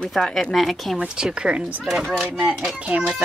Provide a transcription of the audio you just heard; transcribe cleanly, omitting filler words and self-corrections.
We thought it meant it came with two curtains, but it really meant it came with